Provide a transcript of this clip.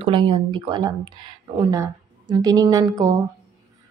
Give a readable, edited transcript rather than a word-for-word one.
Ko lang yun, hindi ko alam. Nung una. Nung tiningnan ko,